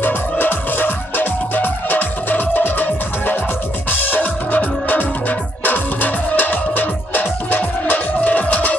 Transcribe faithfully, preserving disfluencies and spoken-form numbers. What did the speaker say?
(no speech)